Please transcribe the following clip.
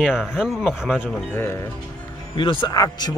한 번만 감아주면 돼. 위로 싹 집어.